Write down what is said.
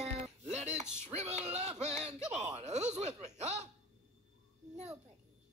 Let it shrivel up and come on, who's with me, huh? Nobody.